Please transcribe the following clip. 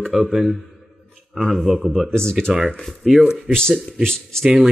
Open. I don't have a vocal book. This is guitar. But you're standing like